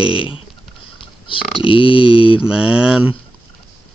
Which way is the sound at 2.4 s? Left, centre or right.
Centre.